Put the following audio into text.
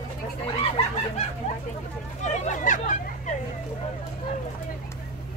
Basta Richard Williams.